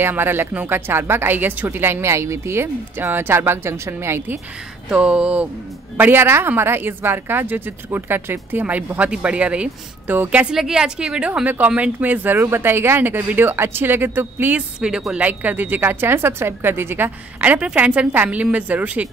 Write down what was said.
हमारा लखनऊ का Charbagh, I guess छोटी लाइन में आई हुई थी ये, चारबाग जंक्शन में आई थी। तो बढ़िया रहा हमारा इस बार का जो चित्रकूट का ट्रिप थी हमारी, बहुत ही बढ़िया रही। तो कैसी लगी आज की वीडियो हमें कमेंट में ज़रूर बताइएगा। एंड अगर वीडियो अच्छी लगे तो प्लीज़ वीडियो को लाइक कर दीजिएगा, चैनल सब्सक्राइब कर दीजिएगा एंड अपने friends and family में ज़रूर शेयर।